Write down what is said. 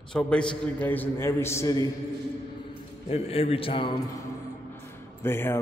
So basically, guys, in every city, in every town, they have.